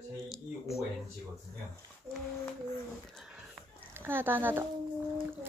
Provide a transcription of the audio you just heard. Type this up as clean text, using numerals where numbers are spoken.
JEONG거든요. 하나 더, 하나 더.